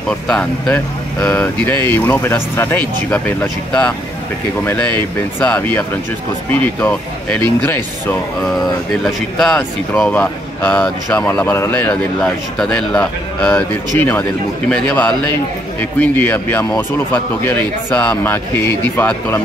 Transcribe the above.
Importante, direi un'opera strategica per la città, perché come lei ben sa via Francesco Spirito è l'ingresso della città, si trova diciamo alla parallela della cittadella del cinema, del Multimedia Valley, e quindi abbiamo solo fatto chiarezza, ma che di fatto.